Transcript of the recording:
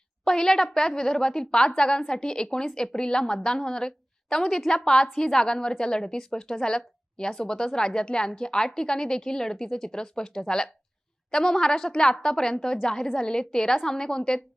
पहिल्या टप्प्यात विदर्भातील 5 जागांसाठी 19 एप्रिलला मतदान होणार आहे. त्यामुळे तिथल्या 5 ही जागांवरच्या लढती स्पष्ट झाल्यात. यासोबतच राज्यातल्या आणखी 8 ठिकाणी देखील लढतीचं चित्र स्पष्ट झालं. त्यामुळे महाराष्ट्रातल्या आतापर्यंत जाहीर झालेले 13 सामने कोणते?